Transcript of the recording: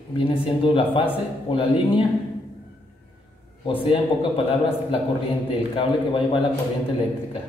Viene siendo la fase o la línea, o sea, en pocas palabras, la corriente, el cable que va a llevar la corriente eléctrica.